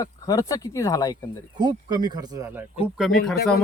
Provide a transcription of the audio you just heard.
खर्च किती झाला एकंदरीत? खूप कमी खर्च झालाय, खूप कमी खर्चामध्ये.